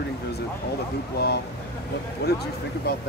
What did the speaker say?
Visit, all the hoopla. What did you think about